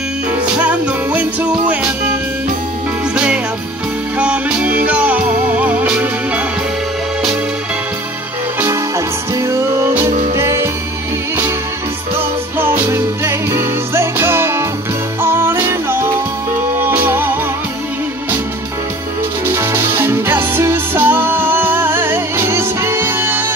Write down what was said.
And the winter winds, they have come and gone. And still the days, those lonely days, they go on and on. And guess who sighs here?